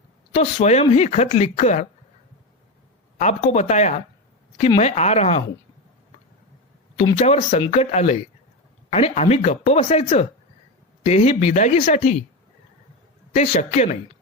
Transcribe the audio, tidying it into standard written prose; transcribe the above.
तो स्वयं ही खत लिखकर आपको बताया कि मैं आ रहा हूं. तुमच्यावर संकट आलंय आणि आम्ही गप्प बसायचं, तेही बिदागीसाठी? ते शक्य नाही.